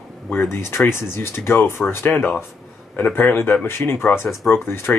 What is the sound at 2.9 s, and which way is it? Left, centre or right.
Speech, left.